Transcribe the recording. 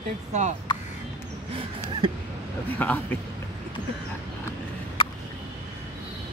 Tips था।